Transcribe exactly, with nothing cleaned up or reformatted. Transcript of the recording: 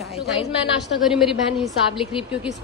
तो गाइस मैं नाश्ता करी, मेरी बहन हिसाब लिख रही क्योंकि।